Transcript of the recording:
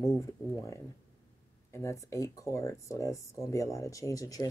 Moved one. And that's 8 cards. So that's going to be a lot of change and